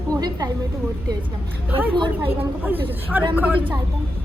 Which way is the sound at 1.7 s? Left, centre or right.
Centre.